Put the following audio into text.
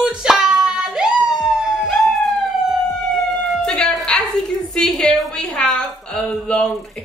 Challenge. So guys, as you can see here, we have a long